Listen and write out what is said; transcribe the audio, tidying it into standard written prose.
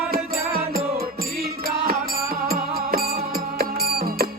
যেন ঠিকানা।